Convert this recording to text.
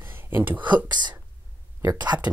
Into hooks. Your captain.